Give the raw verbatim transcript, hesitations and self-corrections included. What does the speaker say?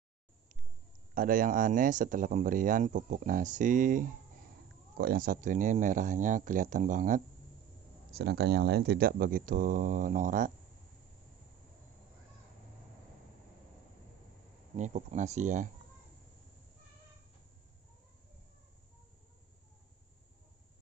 Ada yang aneh setelah pemberian pupuk nasi, kok yang satu ini merahnya kelihatan banget, sedangkan yang lain tidak begitu norak. Ini pupuk nasi ya.